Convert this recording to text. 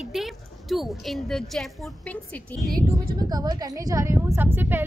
Day 2 in the Jaipur Pink City. Day 2 में जो मैं कवर करने जा रही हूँ, सबसे पहले।